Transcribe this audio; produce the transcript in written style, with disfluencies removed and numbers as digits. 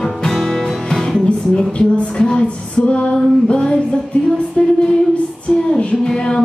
Не сметь приласкать слабость затылок стальным стержнем.